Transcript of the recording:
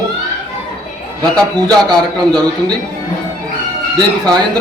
వ్రత పూజా కార్యక్రమం జరుగుతుంది. రేపు సాయంత్రం.